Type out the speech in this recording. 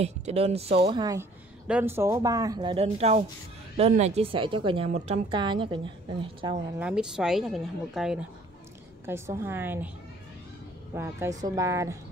Đơn số 2. Đơn số 3 là đơn trâu. Đơn này chia sẻ cho cả nhà 100k nhé cả nhà. Đây này, trâu là lá mít xoáy nha cả nhà, một cây này. Cây số 2 này và cây số 3 này.